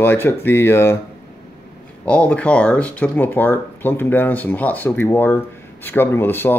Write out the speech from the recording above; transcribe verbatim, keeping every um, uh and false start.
I took the uh, all the cars, took them apart, plunked them down in some hot soapy water, scrubbed them with a soft